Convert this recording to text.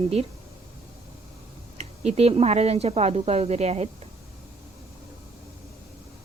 मंदिर. इथे महाराजांच्या पादुका वगैरे आहेत.